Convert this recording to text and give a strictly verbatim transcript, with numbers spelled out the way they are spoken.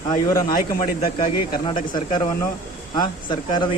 ಇವರನ್ನು ಆಯ್ಕೆ ಮಾಡಿದ್ದಕ್ಕಾಗಿ ಕರ್ನಾಟಕ ಸರ್ಕಾರವನ್ನು, ಆ, ಸರ್ಕಾರದ.